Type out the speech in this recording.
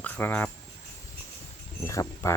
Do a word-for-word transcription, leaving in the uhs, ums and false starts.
ครับ นี่ครับปลา